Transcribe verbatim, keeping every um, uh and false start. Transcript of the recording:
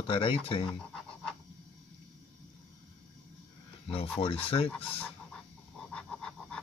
That eighteen. No forty-six.